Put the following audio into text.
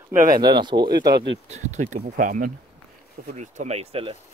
Om jag vänder den så utan att du trycker på skärmen så får du ta mig istället.